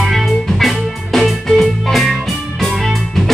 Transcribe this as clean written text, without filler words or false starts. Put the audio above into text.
(no speech)